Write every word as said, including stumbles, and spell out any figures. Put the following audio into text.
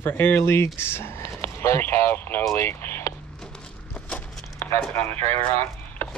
For air leaks. First house, no leaks. Nothing on the trailer on?